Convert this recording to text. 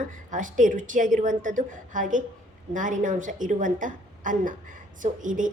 ಅಷ್ಟೇ ರುಚಿಯಾಗಿರುವಂಥದ್ದು, ಹಾಗೆ ನಾರಿನಾಂಶ ಇರುವಂಥ ಅನ್ನ. ಸೊ ಇದೇ.